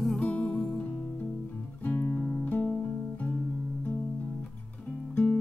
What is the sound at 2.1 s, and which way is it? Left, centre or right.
Guitar, left.